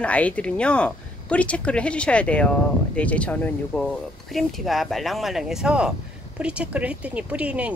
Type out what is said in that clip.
아이들은요, 뿌리 체크를 해주셔야 돼요. 근데 이제 저는 요거 크림티가 말랑말랑해서 뿌리 체크를 했더니 뿌리는